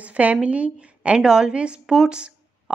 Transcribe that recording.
Family and always puts.